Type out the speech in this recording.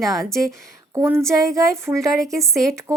না যে কোন জায়গায় ফুলটা রেখে সেট।